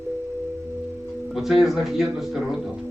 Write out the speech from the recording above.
Бо це є знак єдности роду.